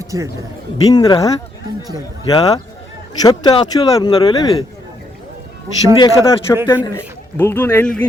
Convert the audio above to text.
TL. 1000 lira ha? 1000 TL. Ya çöpte atıyorlar bunlar, öyle mi? Şimdiye kadar çöpten bulduğun en ilginç